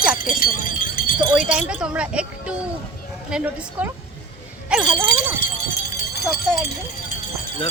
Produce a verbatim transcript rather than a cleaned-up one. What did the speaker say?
চারটের সময়। তো ওই টাইমটা তোমরা একটু মানে নোটিস করো। এই ভালো হবে না সপ্তাহে একদিন? না।